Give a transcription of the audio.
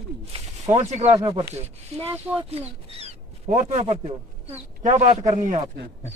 कौन सी क्लास में पढ़ते हो? मैं फोर्थ में। फोर्थ में पढ़ते हो? हाँ। क्या बात करनी है आपने?